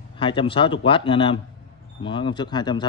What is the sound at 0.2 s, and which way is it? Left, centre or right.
Speech, centre.